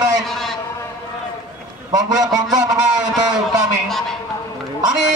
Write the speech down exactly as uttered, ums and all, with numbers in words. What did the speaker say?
आहेत. बघूया कोणता अनुभव येतोय कामी आणि.